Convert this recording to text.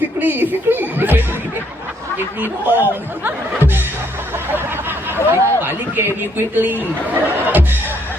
ฟิกลี่ ฟิกลี่ ฟิกลี่พ่อ หมายลิเกมีควิกลี่